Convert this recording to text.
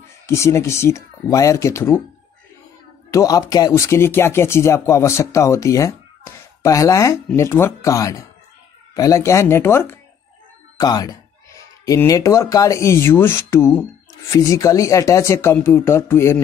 किसी न किसी वायर के थ्रू, तो आप क्या उसके लिए क्या क्या चीज़ें आपको आवश्यकता होती है। पहला है नेटवर्क कार्ड। पहला क्या है? Network card. A network card is used to physically attach a computer to a